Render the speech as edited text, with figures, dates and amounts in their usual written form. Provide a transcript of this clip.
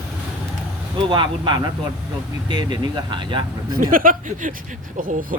เออว่าบุญบาปนะตัวกิเจเดี๋ยวนี้ก็หายากแล้วนะเนี่ย โอ้โห